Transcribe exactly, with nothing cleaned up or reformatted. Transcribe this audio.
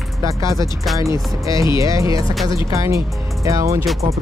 Da Casa de Carnes R R. Essa casa de carne é onde eu compro.